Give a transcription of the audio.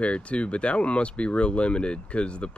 Pair too, but that one must be real limited because the